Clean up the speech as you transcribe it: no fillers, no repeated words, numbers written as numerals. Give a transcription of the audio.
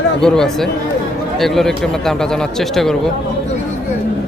গরু আছে, এগুলোর একটু আমরা দামটা জানার চেষ্টা করব।